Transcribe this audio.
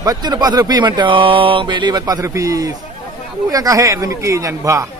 Bacut neupak servis mantong, bèk lé pak servis. Nyang ka hék teumiki nyan bah.